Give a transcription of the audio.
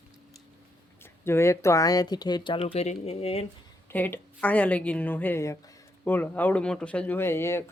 જો એક તો અહીંયાથી ઠેઠ ચાલુ કરી ઠેઠ અહીંયા લગીનનું છે એક. બોલો, આવડું મોટું સજુ છે એક.